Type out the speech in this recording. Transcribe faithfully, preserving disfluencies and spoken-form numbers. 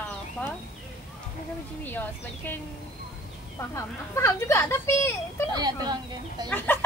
Faham? Kenapa Jiwi? Oh, sebab dia kan Faham. Aku faham juga, tapi itulah. Tak payah terangkan. Tak payah.